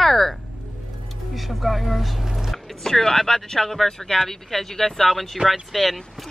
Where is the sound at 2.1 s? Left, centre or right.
Centre.